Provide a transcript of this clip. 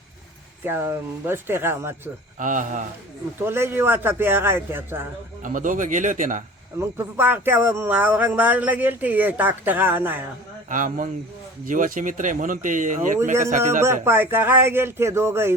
त्या बसते रामाचं. हा हा. मग तो लय जीवाचा प्यारा आहे त्याचा. हा, मग दोघं गेले होते ना? मग तो पार त्या औरंगाबादला गेलते हे ट्रॅक्टर आणाया. हा, मग जीवाचे मित्र आहे म्हणून ते एकमेकासाठी जाते. भरपाय करायला गेलते दोघं.